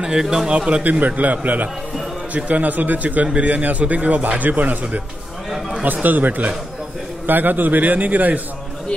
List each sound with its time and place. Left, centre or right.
0.0 s speech: centre
0.5 s speech: right
0.8 s a man's voice: right
6.0 s a man's voice: right